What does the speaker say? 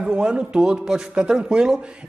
O ano todo, pode ficar tranquilo.